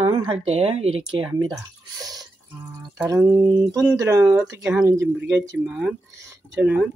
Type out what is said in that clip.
할 때 이렇게 합니다. 다른 분들은 어떻게 하는지 모르겠지만 저는.